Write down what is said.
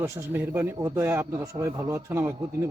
অশেষ মেহেরবানি ও দয়া আপনারা সবাই ভালো আছেন। আমার গতি।